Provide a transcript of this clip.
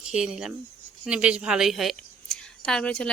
খেয়ে নিলাম, মানে বেশ ভালোই হয়। তারপরে চলে।